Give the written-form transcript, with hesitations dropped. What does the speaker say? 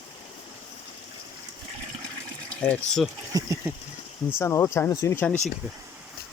Evet, su. İnsanoğlu kendi suyunu kendi çekiyor.